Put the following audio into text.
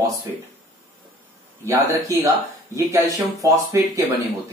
Phosphate. याद रखिएगा ये कैल्शियम फॉस्फेट के बने होते।